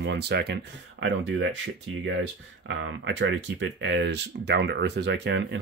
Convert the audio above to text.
1 second. I don't do that shit to you guys. I try to keep it as down to earth as I can, and